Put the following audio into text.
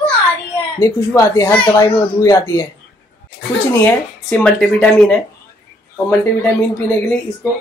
नहीं खुशबू आती है, हर दवाई में बदबू आती है। कुछ नहीं है, सिर्फ मल्टीविटामिन है। और मल्टीविटामिन पीने के लिए इसको।